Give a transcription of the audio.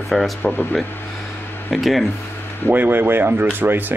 Ferrous probably. Again, way, way, way under its rating.